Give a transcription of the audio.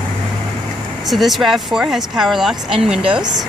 So this RAV4 has power locks and windows.